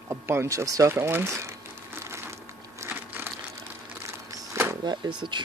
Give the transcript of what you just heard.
a bunch of stuff at once. So that is the